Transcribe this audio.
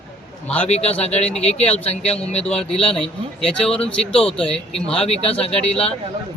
महाविकास आघाडीने एकही अल्पसंख्याक उमेदवार दिला नाही. याच्यावरून सिद्ध होतंय की महाविकास आघाडीला.